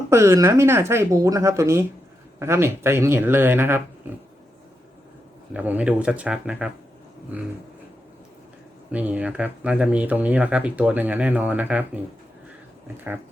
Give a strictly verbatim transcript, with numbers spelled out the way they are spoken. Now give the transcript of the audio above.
ปืนนะไม่น่าใช่บูทนะครับ ตัวนี้นะครับเนี่ยจะเห็นเห็นเลยนะครับ เดี๋ยวผมให้ดูชัดๆนะครับ อืม นี่นะครับ น่าจะมีตรงนี้แหละครับ อีกตัวหนึ่งแน่นอนนะครับ นี่ นะครับ